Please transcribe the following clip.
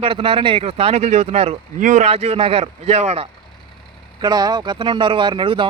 పెడుతున్నారని ఇక్కడ స్థానికులు చెబుతున్నారు. న్యూ రాజీవ్ నగర్, విజయవాడ. ఇక్కడ ఒక అతను ఉన్నారు, వారిని అడుగుదాం.